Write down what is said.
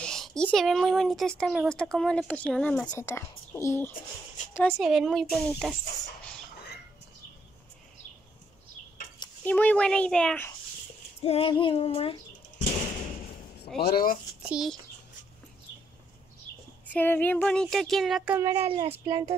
Y se ve muy bonita esta, me gusta cómo le pusieron la maceta. Y todas se ven muy bonitas. Y muy buena idea. Se ve mi mamá. ¿Está padre, va? Sí. Se ve bien bonito aquí en la cámara las plantas.